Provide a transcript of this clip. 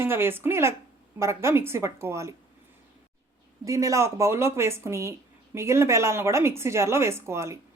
వేసుకుని ఇలా బరగ్గా మిక్సీ పట్టుకోవాలి. దీన్ని ఇలా ఒక బౌల్లోకి వేసుకుని మిగిలిన పేలాలను కూడా మిక్సీ జార్లో వేసుకోవాలి.